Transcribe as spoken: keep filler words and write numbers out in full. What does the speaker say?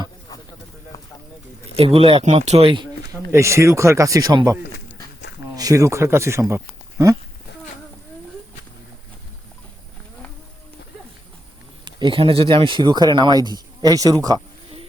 এগুলো একমাত্র এই এই শিরুখার কাছেই সম্ভব, শিরুখার কাছে সম্ভব। হ্যাঁ, এখানে যদি আমি শিরুখারে নামাই দিই, এই শিরুখা।